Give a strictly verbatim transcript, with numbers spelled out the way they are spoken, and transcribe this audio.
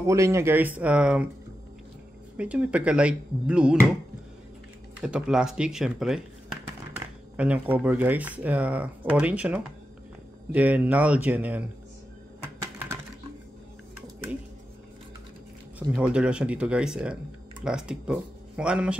Kulay niya guys, um, medyo may pagka light blue, no? Ito plastic, syempre. Kanyang cover guys, uh, orange, ano? Then Nalgene, yan. Okay. So may holder lang siya dito guys, ayan. Plastic to. Mukha naman siya.